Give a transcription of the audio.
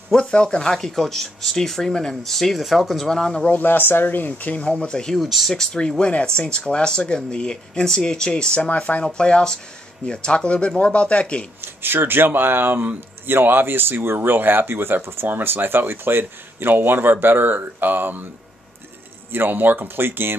With Falcon hockey coach Steve Freeman. And Steve, the Falcons went on the road last Saturday and came home with a huge 6-3 win at St. Scholastica in the NCHA semifinal playoffs. Can you talk a little bit more about that game? Sure, Jim. Obviously we were real happy with our performance, and I thought we played, one of our better, more complete games.